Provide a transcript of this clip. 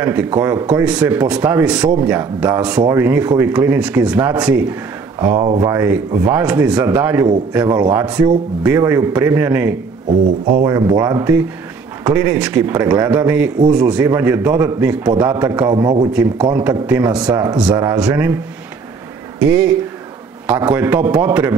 Koji se postavi sumnja da su ovi njihovi klinički znaci važni za dalju evaluaciju, bivaju primljeni u ovoj ambulanti, klinički pregledani uz uzimanje dodatnih podataka o mogućim kontaktima sa zaraženim i ako je to potrebno,